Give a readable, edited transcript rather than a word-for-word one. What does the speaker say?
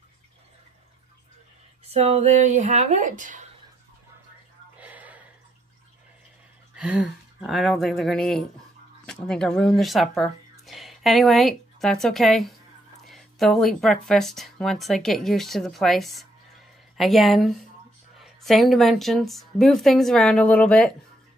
So there you have it. I don't think they're going to eat. I think I ruined their supper. Anyway, that's okay. They'll eat breakfast once they get used to the place. Again, same dimensions. Move things around a little bit.